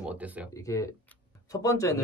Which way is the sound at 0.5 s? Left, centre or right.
Centre.